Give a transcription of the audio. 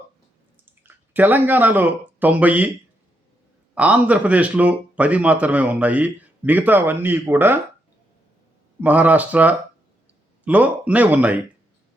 తెలంగాణలో 90, ఆంధ్రప్రదేశ్లో 10 మాత్రమే ఉన్నాయి. మిగతావన్నీ కూడా మహారాష్ట్రలోనే ఉన్నాయి.